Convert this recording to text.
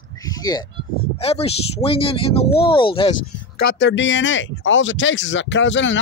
Shit. Every swinging in the world has got their DNA. All it takes is a cousin, an